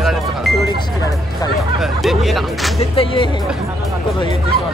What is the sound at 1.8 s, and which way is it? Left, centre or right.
Speech, centre.